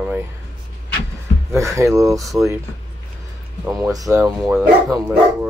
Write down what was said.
Me. Very little sleep. I'm with them more than I'm at work.